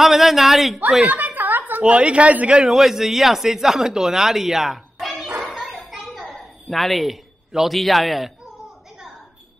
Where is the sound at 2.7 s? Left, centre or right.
Centre.